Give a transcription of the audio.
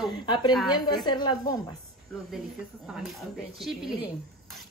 Aprendiendo a hacer las bombas. Los deliciosos tamalitos de chipilín.